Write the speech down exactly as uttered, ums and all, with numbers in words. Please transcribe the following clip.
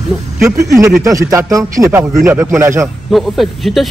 Non. Depuis une heure de temps, je t'attends, tu n'es pas revenu avec mon argent. Non, en fait, j'étais